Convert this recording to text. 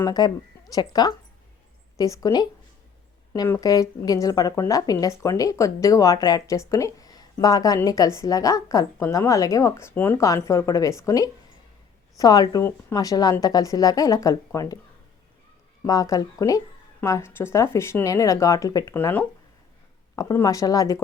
నిమ్మకాయ చెక్క తీసుకుని నిమ్మకాయ గింజలు పడకుండా పిండేసుకోండి. కొద్దిగా వాటర్ యాడ్ చేసుకుని బాగా అన్నీ కలిసేలాగా కలుపుకుందాము. అలాగే ఒక స్పూన్ కార్న్ఫ్లోర్ కూడా వేసుకుని సాల్టు మసాలా అంతా కలిసేలాగా ఇలా కలుపుకోండి. బాగా కలుపుకుని చూస్తారా, ఫిష్ని నేను ఇలా ఘాట్లు పెట్టుకున్నాను. అప్పుడు మసాలా అది.